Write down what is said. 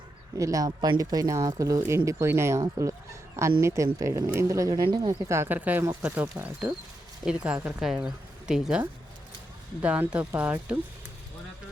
ఇలా పండిపోయిన ఆకులు, ఎండిపోయిన ఆకులు అన్నీ తెంపేయడమే. ఇందులో చూడండి, మనకి కాకరకాయ మొక్కతో పాటు ఇది కాకరకాయ తీగ, దాంతోపాటు.